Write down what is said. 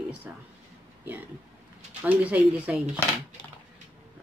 Isa. Yan. Pang design-design siya.